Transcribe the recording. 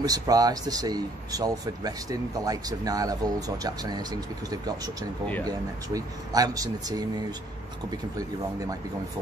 Be surprised to see Salford resting the likes of Niall Evalds or Jackson Hastings because they've got such an important game next week. I haven't seen the team news. I could be completely wrong. They might be going full